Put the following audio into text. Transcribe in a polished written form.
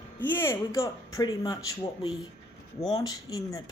Yeah, we got pretty much what we want in the